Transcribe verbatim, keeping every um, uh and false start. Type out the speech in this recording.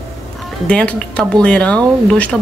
Dentro do tabuleirão, dois tabuleirões.